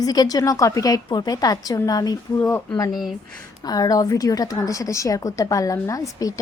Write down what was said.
মিউজিকের জন্য কপিরাইট পড়বে, তার জন্য আমি পুরো মানে র ভিডিওটা তোমাদের সাথে শেয়ার করতে পারলাম না। স্পিডটা।